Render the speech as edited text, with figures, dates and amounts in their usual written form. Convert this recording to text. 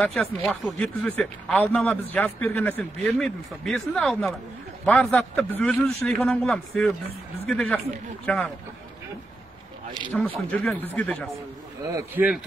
Запчастын уақытылы жеткізбесе, алдын ала біз жазып берген нәрсені бермейді, мысалы, берсін де алдын ала. Бар затты біз өзіміз үшін эконом қыламыз, себебі бізге де жақсы, жаңағы жұмыстың жүрген бізге де жақсы. Кел.